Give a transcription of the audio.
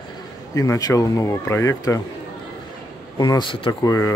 И начало нового проекта. У нас такое.